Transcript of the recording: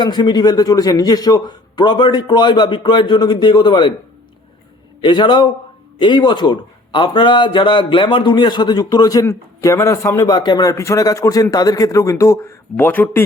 অনেকাংশে মিটিয়ে ফেলতে চলেছেন। নিজস্ব প্রপার্টি ক্রয় বা বিক্রয়ের জন্য কিন্তু এগোতে পারেন। এছাড়াও এই বছর আপনারা যারা গ্ল্যামার দুনিয়ার সাথে যুক্ত রয়েছেন, ক্যামেরার সামনে বা ক্যামেরার পিছনে কাজ করছেন, তাদের ক্ষেত্রেও কিন্তু বছরটি